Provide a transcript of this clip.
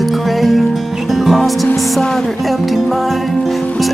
Gray, and lost inside her empty mind was.